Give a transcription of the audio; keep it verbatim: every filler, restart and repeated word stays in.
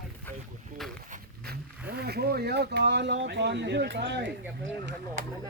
เออผู้เดี๋ยวก่อนรอก่อนอย่าเพิ่งไป อย่าเพิ่งถนนนะ